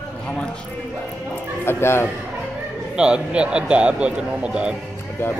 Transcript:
How much? A dab. No, a dab, like a normal dab. A dab.